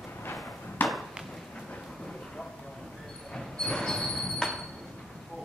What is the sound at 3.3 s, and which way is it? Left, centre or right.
Train, centre.